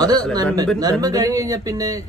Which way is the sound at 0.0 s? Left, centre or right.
Centre.